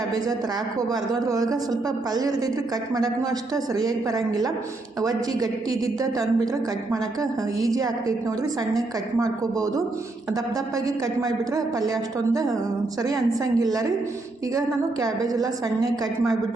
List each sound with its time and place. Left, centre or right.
0.9 s speech: centre
3.5 s speech: centre
9.2 s speech: centre
10.8 s speech: centre
15.0 s speech: centre